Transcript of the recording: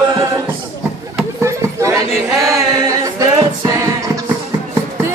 When he has the chance.